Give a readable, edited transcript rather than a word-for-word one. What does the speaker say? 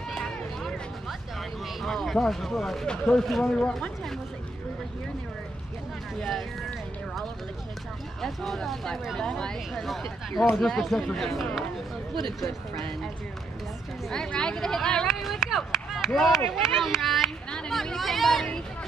Sorry, that's all right. Tracy, running right. One time was it we were here and they were getting in our hair and they were all over the kids out. That's why I thought they were better because Oh, just the catcher. What a good friend. All right, Ryan, get a hit now. All right, let's go. Go. Come on, Ryan. Come on, buddy.